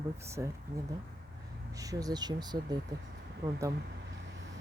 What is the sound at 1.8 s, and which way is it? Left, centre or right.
Speech, centre.